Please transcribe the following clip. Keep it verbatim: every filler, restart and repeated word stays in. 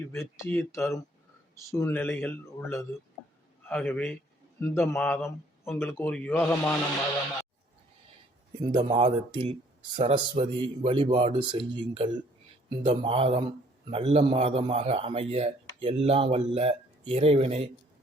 வெற்றியை தரும் சூழ்நிலைகள் உள்ளது. ஆகவே இந்த மாதம் உங்களுக்கு ஒரு யோகமான மாதமாக. இந்த மாதத்தில் சரஸ்வதி வழிபாடு செய்யுங்கள். இந்த மாதம் நல்ல மாதமாக அமைய எல்லாம் வல்ல இறைவனை.